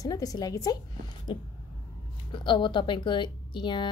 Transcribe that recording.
छैन। त्यसै लागि चाहिँ अब तपाईँको यहाँ।